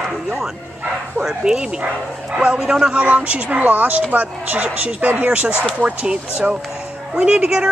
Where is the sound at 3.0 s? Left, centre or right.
Right.